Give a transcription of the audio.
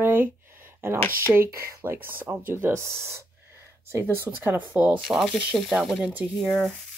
And I'll shake, like, I'll do this. Say this one's kind of full, so I'll just shake that one into here.